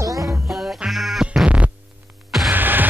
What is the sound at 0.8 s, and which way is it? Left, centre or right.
Music, centre.